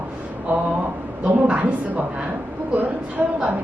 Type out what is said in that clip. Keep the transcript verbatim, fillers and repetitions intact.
어, 너무 많이 쓰거나 혹은 사용감이